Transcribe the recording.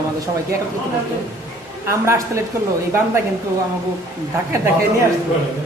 আমাদের সবাইকে একত্রিত করতো। আমরা আসতে লেট করলো, এই বান্দা কিন্তু আমাকে ধাক্কায় ধাক্কায় নিয়ে আসতো।